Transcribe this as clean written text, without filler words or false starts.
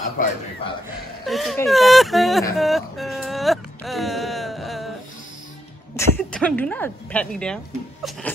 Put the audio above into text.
I probably drink probably like It's okay. You got it. Do not pat me down.